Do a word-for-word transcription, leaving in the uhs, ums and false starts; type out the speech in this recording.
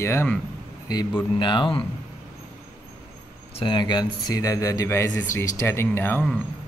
Here, reboot now. So you can see that the device is restarting now.